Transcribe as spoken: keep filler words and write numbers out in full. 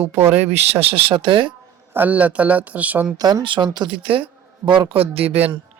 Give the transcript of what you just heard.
উপরে বিশ্বাসের সাথে আল্লাহ তাআলা তার সন্তান সন্ততিতে বরকত দিবেন।